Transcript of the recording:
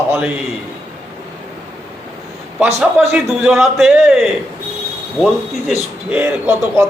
হলে। পাশাপাশি দুজনাতে বলতি যে সুখের কত কথা।